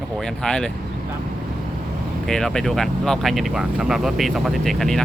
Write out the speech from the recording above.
โอ้โห ยันท้ายเลย โอเค เราไปดูกันรอบคันกันดีกว่าสำหรับรถปี 2017 คันนี้นะ